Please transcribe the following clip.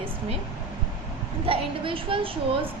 में the individual shows.